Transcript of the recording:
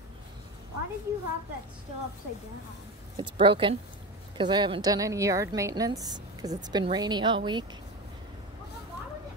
Why did you have that still upside down? It's broken because I haven't done any yard maintenance because it's been rainy all week. Well, then why was it